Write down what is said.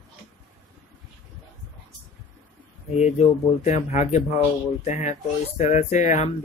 ये जो बोलते हैं भाग्य भाव बोलते हैं। तो इस तरह से हम।